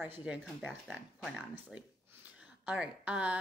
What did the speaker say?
She didn't come back then, quite honestly. All right.